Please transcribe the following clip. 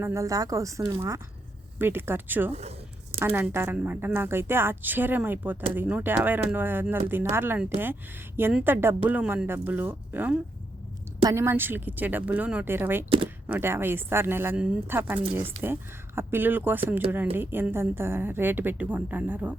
200 దాకా వస్తుంది మా వీటి ఖర్చు అని అంటారనమాట. నాకైతే ఆశ్చర్యం అయిపోతుంది. 150 200 దినార్లు అంటే ఎంత డబ్బులు మన డబ్బులు. పని మనుషులకి ఇచ్చే డబ్బులు 120 150 ఇస్తారు నెలంతా పని చేస్తే. ఆ పిల్లుల కోసం చూడండి ఎంతెంత రేటు పెట్టుకుంటున్నారు.